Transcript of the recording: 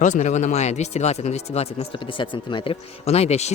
Розміри вона має 220 на 220 на 150 см. Вона йде 6.